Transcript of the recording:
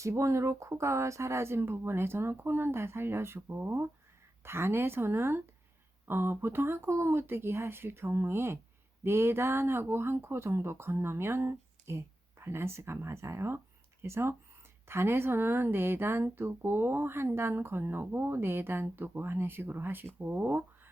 기본으로 코가 사라진 부분에서는 코는 다 살려주고, 단에서는 보통 한 코 근무뜨기 하실 경우에 4단하고 한 코 정도 건너면 예, 밸런스가 맞아요. 그래서 단에서는 4단 뜨고 한 단 건너고 4단 뜨고 하는 식으로 하시고,